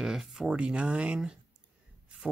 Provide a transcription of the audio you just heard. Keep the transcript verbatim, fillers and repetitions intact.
forty-nine.